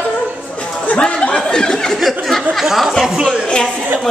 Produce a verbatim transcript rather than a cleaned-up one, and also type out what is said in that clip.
Bring money. Huh? Stop playing.